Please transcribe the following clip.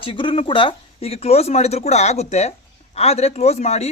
ಚಿಗುರನ್ನು ಕೂಡ ಈಗ ಕ್ಲೋಸ್ ಮಾಡಿದ್ರು ಕೂಡ ಆಗುತ್ತೆ, ಆದರೆ ಕ್ಲೋಸ್ ಮಾಡಿ.